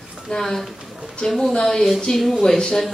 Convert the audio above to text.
那节目呢也进入尾声。